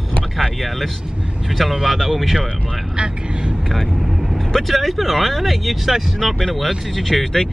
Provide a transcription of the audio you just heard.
Okay, yeah, should we tell them about that when we show it them later? Okay. Okay. But today's been alright, hasn't it? You Stacey's not been at work 'cause it's a Tuesday.